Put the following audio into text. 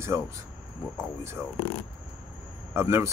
Helps. Will always help. I've never